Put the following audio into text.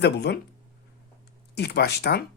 De bulun. İlk baştan.